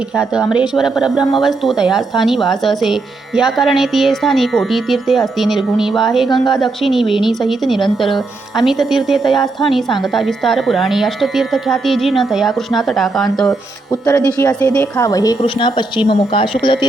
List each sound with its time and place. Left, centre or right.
0.5 s speech: centre
13.9 s a woman's voice: centre